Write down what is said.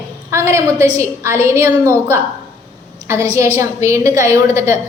അങ്ങനെ മുത്തശ്ശി അലീനയെ ഒന്ന് നോക്കുക. അതിനുശേഷം വീണ്ടും കൈ കൊടുത്തിട്ട്.